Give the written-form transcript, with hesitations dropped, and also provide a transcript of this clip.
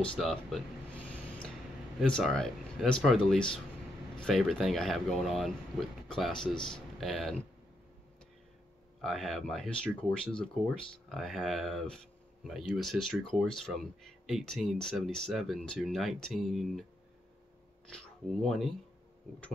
Stuff, but it's alright. That's probably the least favorite thing I have going on with classes. And I have my history courses, of course. I have my U.S. history course from 1877 to 1920.